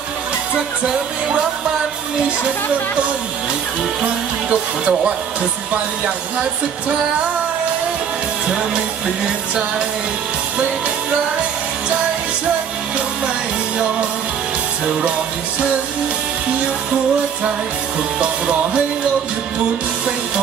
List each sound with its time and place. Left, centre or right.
4.4 s speech: right
18.2 s speech: right